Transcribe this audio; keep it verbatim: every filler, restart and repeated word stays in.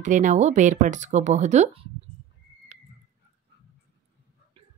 ನಾವು ಬೇರ್ಪಡಿಸ್ಕೋಬಹುದು.